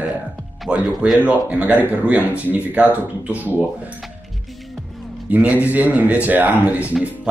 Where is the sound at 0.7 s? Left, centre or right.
Centre.